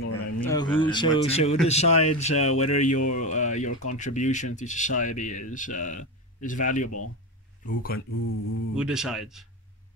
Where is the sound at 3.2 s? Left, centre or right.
Left.